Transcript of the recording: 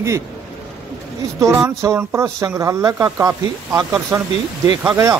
इस दौरान स्वर्णप्रभ संग्रहालय का काफी आकर्षण भी देखा गया।